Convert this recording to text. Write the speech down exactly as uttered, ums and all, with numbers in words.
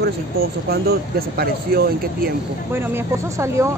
Sobre su esposo, ¿cuándo desapareció? ¿En qué tiempo? Bueno, mi esposo salió.